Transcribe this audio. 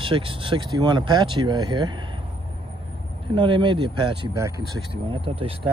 61 Apache right here. Didn't know they made the Apache back in 61. I thought they stopped.